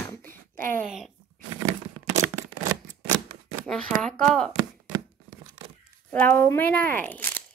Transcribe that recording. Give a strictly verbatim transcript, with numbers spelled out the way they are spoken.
แต่ นะคะก็ เราไม่ได้